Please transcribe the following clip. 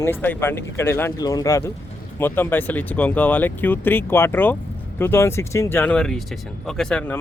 ఇస్తా. ఈ బండికి ఇక్కడ ఎలాంటి లోన్ రాదు, మొత్తం పైసలు ఇచ్చి కొనుక్కోవాలి. Q3 Quattro, 2016 January registration. Okay sir.